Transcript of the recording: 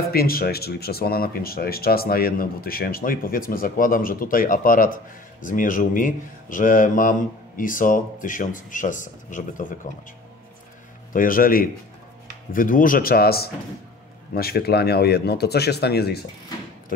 F5.6, czyli przesłona na 5.6, czas na 1 dwutysięczną i powiedzmy zakładam, że tutaj aparat zmierzył mi, że mam ISO 1600, żeby to wykonać. To jeżeli wydłużę czas naświetlania o jedno, to co się stanie z ISO?